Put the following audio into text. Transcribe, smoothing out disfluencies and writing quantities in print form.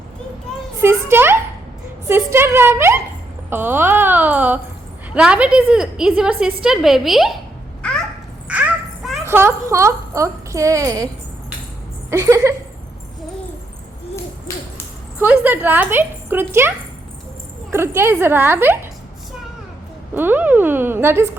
Sister? Sister rabbit? Oh, rabbit is your sister, baby? Hop, hop. Okay. Who is that rabbit? Krutya? Krutya is a rabbit? That is.